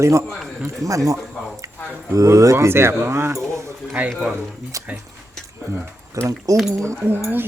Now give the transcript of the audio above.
เลยเนาะ มันเนาะ เอ้ย ของแซ่บเนาะ ไข่พร้อม มีไข่ กำลัง อู้ อู้